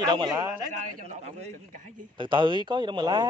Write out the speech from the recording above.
Gì đâu mà la. Từ từ có gì đâu mà la.